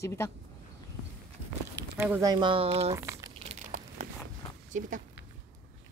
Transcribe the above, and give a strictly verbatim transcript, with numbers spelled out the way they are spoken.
ちびた。おはようございます。ちびた。